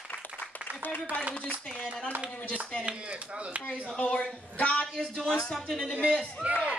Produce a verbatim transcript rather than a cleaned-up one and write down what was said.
If everybody would just stand, and I know you were just standing, praise the Lord. God is doing something in the midst.